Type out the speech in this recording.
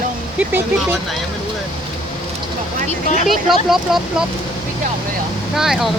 พี่ปิ๊กพี่ปิ๊ก วันไหนยังไม่รู้เลย พี่ปิ๊กลบลบลบลบ พี่จะออกเลยเหรอ ได้ออก.